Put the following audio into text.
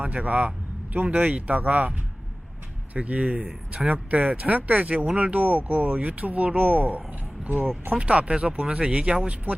제가 좀 더 있다가 저기 저녁 때 이제 오늘도 그 유튜브로 그 컴퓨터 앞에서 보면서 얘기하고 싶은 거.